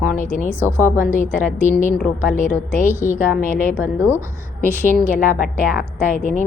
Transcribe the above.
ತಗೊಂಡಿದ್ದೀನಿ. ಸೋಫಾ ಬಂದು ಈ ಥರ ದಿಂಡಿನ ರೂಪಲ್ಲಿರುತ್ತೆ. ಈಗ ಮೇಲೆ ಬಂದು ಮಿಷಿನ್ಗೆಲ್ಲ ಬಟ್ಟೆ ಹಾಕ್ತಾ ಇದ್ದೀನಿ.